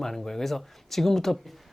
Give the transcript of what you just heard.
많은 거예요. 그래서 지금부터.